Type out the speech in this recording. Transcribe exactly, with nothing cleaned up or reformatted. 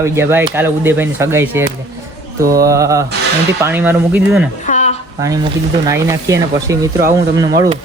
આવી ગયા ભાઈ, કાલે ઉદયભાઈની સગાઈ છે એટલે તો અહીંથી પાણી મારું મૂકી દીધું ને? હા. પાણી મૂકી દીધું, નાહી નાખીએ અને પછી મિત્રો આવું તમને મળું.